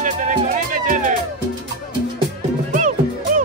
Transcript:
Te recorriste, Chele.